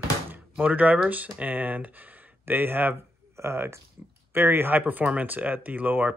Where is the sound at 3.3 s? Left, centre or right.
Right.